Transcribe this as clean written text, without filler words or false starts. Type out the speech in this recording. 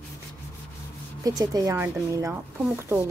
Peçete yardımıyla pamuk da